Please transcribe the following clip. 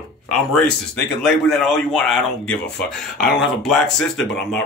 I'm racist. They can label that all you want. I don't give a fuck. I don't have a black sister, but I'm not